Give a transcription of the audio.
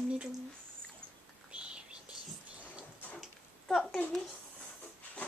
Noodles. Very tasty. Got goodness.